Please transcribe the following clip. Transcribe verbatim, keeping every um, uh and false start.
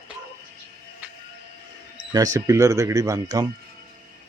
हे असे पिलर दगडी बांधकाम.